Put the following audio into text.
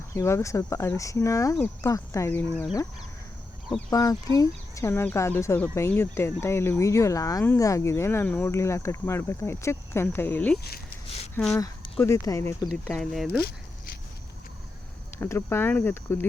ಇವಾಗ ಸ್ವಲ್ಪ ಅರಿಶಿನ ಉಪ್ಪು ಹಾಕ್ತಾಯಿದ್ದೀನಿ. ಇವಾಗ ಉಪ್ಪು ಹಾಕಿ ಚೆನ್ನಾಗಿ ಅದು ಸ್ವಲ್ಪ ಬೇಯುತ್ತೆ ಅಂತ. ಇಲ್ಲಿ ವೀಡಿಯೋ ಲಾಂಗ್ ಆಗಿದೆ, ನಾನು ನೋಡಲಿಲ್ಲ, ಕಟ್ ಮಾಡಬೇಕಾಯ್ತು ಚೆಕ್ ಅಂತ ಹೇಳಿ. ಕುದೀತಾ ಇದೆ, ಕುದೀತಾ ಇದೆ ಅದು. ಅದ್ರ ಪಾಡ್ಗೆ ಅದು ಕುದಿ.